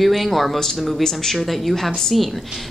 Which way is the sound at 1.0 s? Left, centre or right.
Centre.